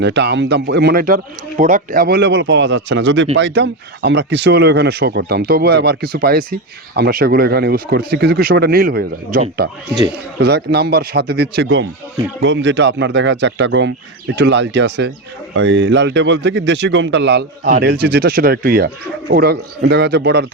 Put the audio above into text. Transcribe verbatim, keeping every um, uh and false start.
এটা আমদাম মানে এটার প্রোডাক্ট অ্যাভেলেবল পাওয়া যাচ্ছে না। যদি পাইতাম আমরা কিছু হলেও এখানে শো করতাম, তবুও আবার কিছু পাইছি, আমরা সেগুলো এখানে ইউজ করছি। কিছু কিছু সময় এটা নীল হয়ে যায় জবটা। জি। তো যাক, নাম্বার সাথে দিচ্ছে গম। গম যেটা আপনার দেখা যাচ্ছে একটা গম একটু লালটে আছে, ওই লালটে বলতে কি দেশি গমটা লাল, আর এলচি যেটা সেটা একটু ইয়া, ওরা দেখা যাচ্ছে বর্ডার।